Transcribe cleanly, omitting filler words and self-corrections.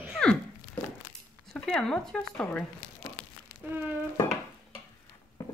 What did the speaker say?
Sofian, what's your story?